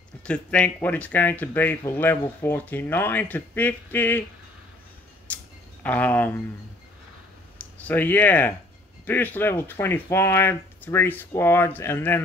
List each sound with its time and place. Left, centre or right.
0.2 s speech: centre
5.3 s a sound: centre
7.8 s speech: centre